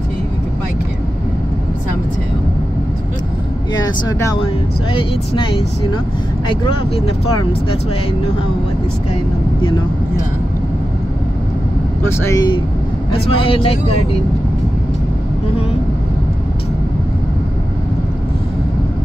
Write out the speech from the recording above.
See, we could bike here from San Mateo. Yeah, so that one. So it's nice. I grew up in the farms. That's why I know how what is kind of. Yeah. Because that's why I like garden.